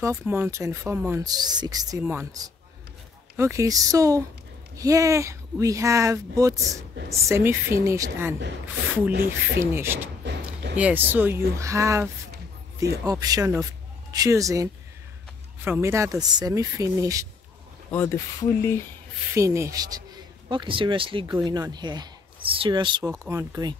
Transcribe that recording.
12 months, 24 months, 60 months. Okay, so here we have both semi-finished and fully finished. Yes, so you have the option of choosing from either the semi-finished or the fully finished. Work is seriously going on here. Serious work ongoing.